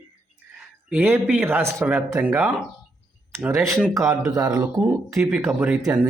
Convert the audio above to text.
AP రాష్ట్ర వ్యాప్తంగా ration కార్డుదారులకు తీపి కబురైతే.